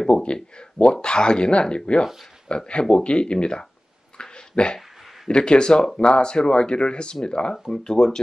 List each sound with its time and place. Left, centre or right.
0.1 s speech: left
4.2 s a sound: left
5.3 s speech: left